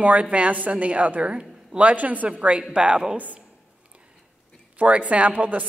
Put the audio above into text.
More advanced than the other, legends of great battles. For example, the